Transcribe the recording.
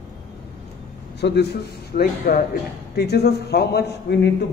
So this is like it teaches us how much we need to